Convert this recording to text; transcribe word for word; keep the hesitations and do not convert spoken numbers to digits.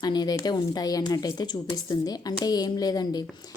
అనేది అయితే ఉంటాయి అన్నట్టయితే చూపిస్తుంది. అంటే ఏం లేదండి.